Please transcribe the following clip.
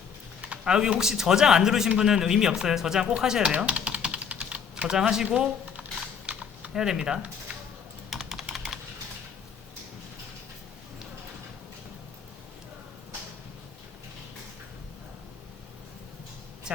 아, 여기 혹시 저장 안 누르신 분은 의미 없어요. 저장 꼭 하셔야 돼요. 저장하시고 해야 됩니다.